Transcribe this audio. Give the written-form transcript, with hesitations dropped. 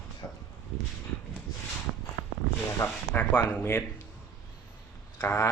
ครับ นี่นะครับหน้ากว้าง 1 เมตร ขา